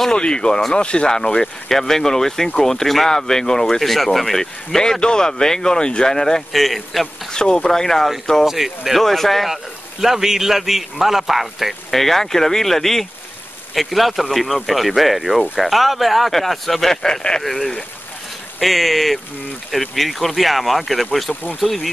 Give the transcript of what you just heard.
Non lo dicono, non si sanno che avvengono questi incontri, sì, ma avvengono questi incontri. E dove avvengono in genere? Sopra, in alto. Sì, dove c'è? La villa di Malaparte. E anche la villa di? E l'altra non Tiberio, oh cazzo. Ah beh, ah cazzo, beh. E vi ricordiamo anche da questo punto di vista.